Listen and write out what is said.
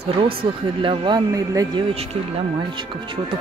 Взрослых, и для ванны, и для девочки, и для мальчиков. Чего-то.